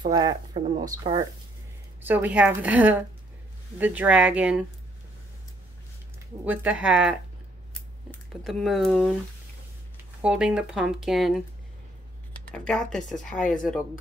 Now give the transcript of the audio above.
Flat for the most part. So we have the dragon with the hat, with the moon, holding the pumpkin. I've got this as high as it'll